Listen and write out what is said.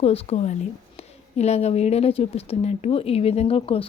కోసుకోవాలి. ఇలాగ వీడియోలో చూపిస్తున్నట్టు ఈ విధంగా.